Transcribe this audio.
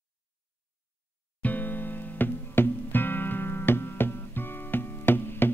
(no speech)